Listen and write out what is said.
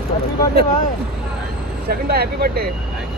Happy birthday भाई। शगुन भाई, happy birthday.